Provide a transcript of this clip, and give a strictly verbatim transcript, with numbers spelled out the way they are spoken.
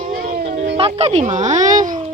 పక్కదిమా.